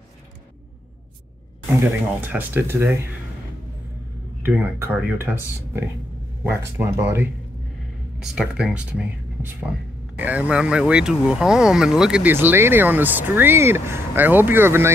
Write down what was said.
I'm getting all tested today. Doing like cardio tests. They waxed my body, stuck things to me. It was fun. I'm on my way to home and look at this lady on the street. I hope you have a nice